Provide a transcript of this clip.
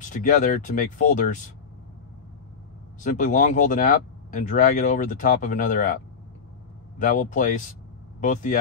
Together to make folders, simply long hold an app and drag it over the top of another app. That will place both the